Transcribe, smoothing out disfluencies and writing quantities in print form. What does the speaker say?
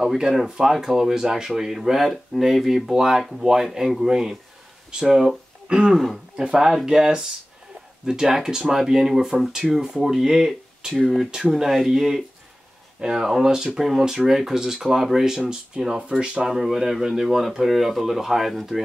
We got it in 5 colorways actually: red, navy, black, white, and green. So if I had to guess, the jackets might be anywhere from $248 to $298, unless Supreme wants to raid, because this collaboration's, you know, first time or whatever, and they want to put it up a little higher than 300.